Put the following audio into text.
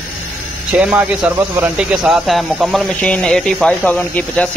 6 माह की service warranty के साथ है। मुकम्मल मशीन 85,000 की, 85।